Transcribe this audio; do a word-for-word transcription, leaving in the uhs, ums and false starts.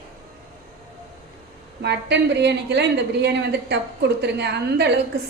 Mutton பிரியாணிக்கெல்லாம் இந்த பிரியாணி வந்து dub கொடுத்துருங்க, அந்த அளவுக்கு.